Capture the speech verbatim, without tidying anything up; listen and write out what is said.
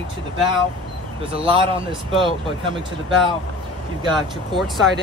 To the bow, there's a lot on this boat, but coming to the bow, you've got your port side.